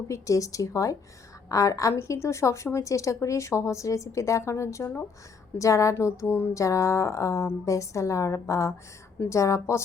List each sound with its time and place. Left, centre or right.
0.1 s a woman's voice: left